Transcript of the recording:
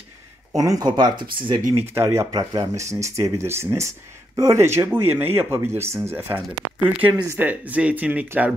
Onun kopartıp size bir miktar yaprak vermesini isteyebilirsiniz. Böylece bu yemeği yapabilirsiniz efendim. Ülkemizde zeytinlikler